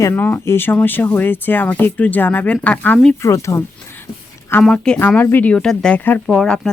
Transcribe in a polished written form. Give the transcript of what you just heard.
কেন এই সমস্যা হয়েছে আমাকে একটু জানাবেন। আর আমি প্রথম আমার ভিডিওটা দেখার পর আপনার।